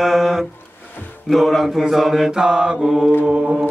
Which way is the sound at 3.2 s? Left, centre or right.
Right.